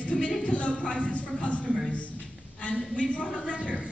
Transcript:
Committed to low prices for customers. And we brought a letter.